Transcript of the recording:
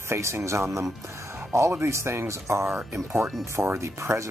Facings on them. All of these things are important for the preservation.